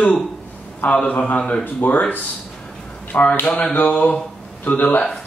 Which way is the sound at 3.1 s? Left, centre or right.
Left.